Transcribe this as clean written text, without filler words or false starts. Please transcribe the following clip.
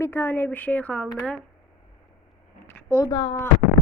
Bir tane bir şey kaldı. O da.